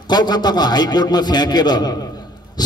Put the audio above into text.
कलकत्ताको हाइकोर्टमा फ्याँकेर।